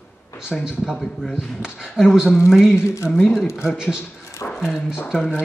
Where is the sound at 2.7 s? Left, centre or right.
Left.